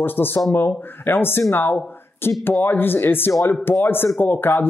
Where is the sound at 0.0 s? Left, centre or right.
Left.